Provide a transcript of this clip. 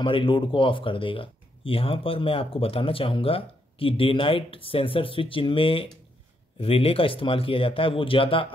हमारे लोड को ऑफ कर देगा। यहाँ पर मैं आपको बताना चाहूँगा कि day night sensor switch जिनमें रिले का इस्तेमाल किया जाता है वो ज़्यादा।